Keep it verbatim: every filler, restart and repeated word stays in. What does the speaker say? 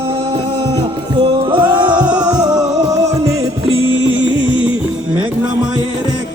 ও নেত্রী, মেঘনা মায়ের।